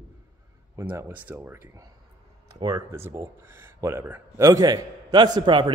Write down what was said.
when that was still working or visible, whatever. Okay, that's the property.